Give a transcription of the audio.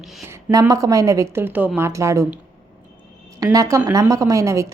నమ్మకమైన వ్యక్తులతో మాట్లాడు. నమ్మకమైన వ్యక్తులు.